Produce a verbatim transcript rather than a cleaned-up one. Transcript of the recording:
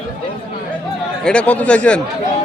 এটা কত চাইছেন?